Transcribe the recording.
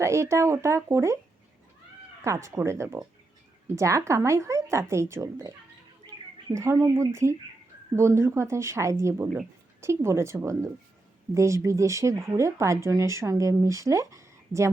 এটা ওটা করে কাজ করে দেব, যা কামাই হয় তাতেই চলবে। ধর্মবুদ্ধি বন্ধুর কথায় সায় দিয়ে বলল, ঠিক বলেছ বন্ধু, দেশ বিদেশে ঘুরে পাঁচজনের সঙ্গে মিশলে যেমন।